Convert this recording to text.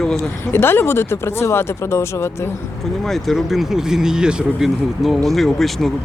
І далі будете працювати, продовжувати? Понімаєте, Робін Гуд, він і є Робін Гуд, але вони обично.